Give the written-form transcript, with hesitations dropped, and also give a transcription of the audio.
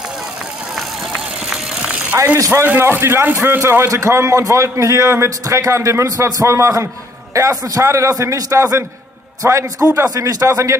Eigentlich wollten auch die Landwirte heute kommen und wollten hier mit Treckern den Münzplatz vollmachen. Erstens schade, dass sie nicht da sind. Zweitens gut, dass sie nicht da sind.